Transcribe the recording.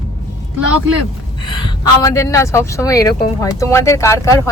ক্ল clip. আমাদের না সবসময় এরকম হয়, তোমাদের কার কার হয়?